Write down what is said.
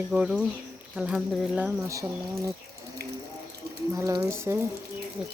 গরু আলহামদুলিল্লাহ মাশাআল্লাহ অনেক ভালো হয়েছে।